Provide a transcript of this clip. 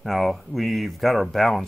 Now we've got our balance.